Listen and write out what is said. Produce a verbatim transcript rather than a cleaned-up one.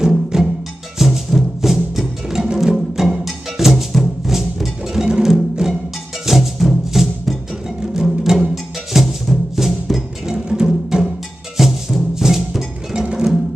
(no speech)